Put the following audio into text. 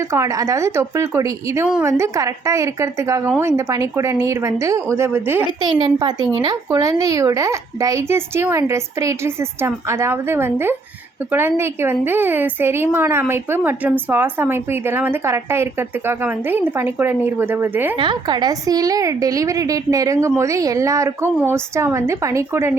Card, அதாவது தொப்புள் கொடி, இதுவும் வந்து கரெக்டாக இருக்கிறதுக்காகவும் இந்த பனிக்குட நீர் வந்து உதவுது. அடுத்து என்னென்னு பார்த்தீங்கன்னா குழந்தையோட digestive and respiratory system, அதாவது வந்து குழந்தைக்கு வந்து செரிமான அமைப்பு மற்றும் சுவாச அமைப்பு இதெல்லாம் வந்து கரெக்டாக இருக்கிறதுக்காக வந்து இந்த பனிக்குட நீர் உதவுது. கடைசியில் டெலிவரி டேட் நெருங்கும் போது எல்லாருக்கும் மோஸ்ட்டாக வந்து பனிக்குட